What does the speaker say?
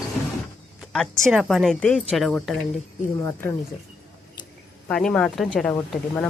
వచ్చిన పని అయితే చెడగొట్టదండి, ఇది మాత్రం నిజం. పని మాత్రం చెడగొట్టది. మనం.